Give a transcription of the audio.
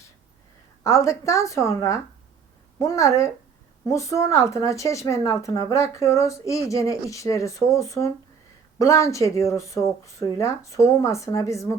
Aldıktan sonra bunları musluğun altına, çeşmenin altına bırakıyoruz. İyicene içleri soğusun. Blanch ediyoruz soğuk suyla. Soğumasına biz.